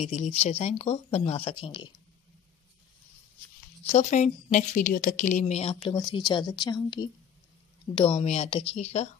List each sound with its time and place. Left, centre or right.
0.0 s a woman's voice: left
3.8 s a woman's voice: left